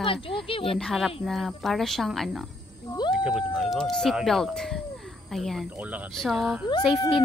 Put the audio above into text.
Yan, harap na para siyang ano, seat belt. Ayan. So, safety.